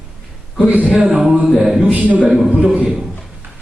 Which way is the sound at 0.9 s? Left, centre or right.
Centre.